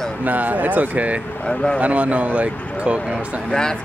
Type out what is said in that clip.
Nah, it's okay. I don't want no coke or something. That's